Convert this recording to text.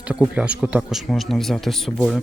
Таку пляшку також можна взяти з собою.